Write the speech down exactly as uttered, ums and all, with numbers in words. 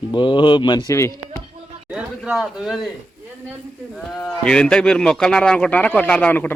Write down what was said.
బో మనిషివి. ఇంతకు మీరు మొక్కలు నాడదాం అనుకుంటున్నారా, కొట్లాడదాం అనుకుంటున్నారా?